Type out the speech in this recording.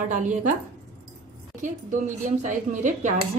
डालिएगा। देखिए 2 medium size मेरे प्याज हैं।